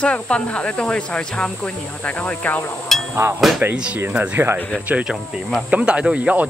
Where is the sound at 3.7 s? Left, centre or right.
Centre.